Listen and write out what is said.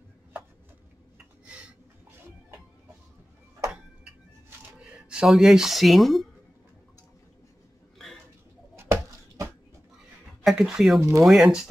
Sal jy sien, ek het vir jou mooi